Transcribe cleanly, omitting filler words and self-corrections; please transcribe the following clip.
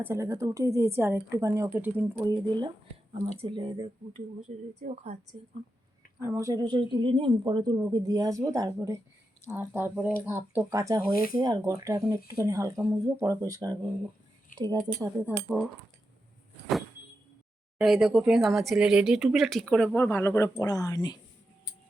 ছেলেকে তো উঠিয়ে দিয়েছি, আর একটুখানি ওকে টিফিন পরিয়ে দিলাম। আমার ছেলে দেখ উঠে বসে রয়েছে, ও খাচ্ছে এখন। আর মশারি টশারি তুলে নিয়ে আমি পরে তুলবো, ওকে দিয়ে আসবো তারপরে। আর তারপরে হাফ তো কাঁচা হয়েছে, আর ঘরটা এখন একটুখানি হালকা মুছবো, পরে পরিষ্কার করবো। ঠিক আছে, সাথে থাকো। এই দেখো ফ্রেন্ডস, আমার ছেলে রেডি। টুপিটা ঠিক করে পর, ভালো করে পরা হয়নি।